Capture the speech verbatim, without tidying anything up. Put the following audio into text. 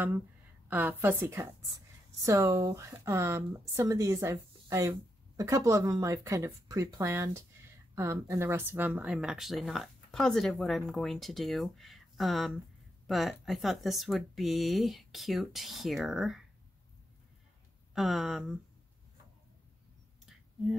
Uh, Fussy Cuts. So um, some of these I've, I've, a couple of them I've kind of pre-planned, um, and the rest of them I'm actually not positive what I'm going to do. Um, but I thought this would be cute here. Um,